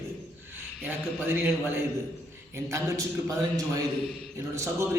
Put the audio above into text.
எனக்கு 17 வயது, என் தங்கச்சிக்கு 15 வயது, என்னோட சகோதரி.